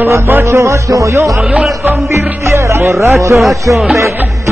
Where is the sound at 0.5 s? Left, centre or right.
Right.